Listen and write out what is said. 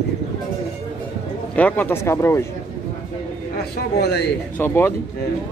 É quantas cabras hoje? Ah, só bode aí. Só bode? É.